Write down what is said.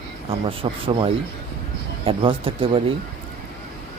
আমরা সবসময় অ্যাডভান্স থাকতে পারি।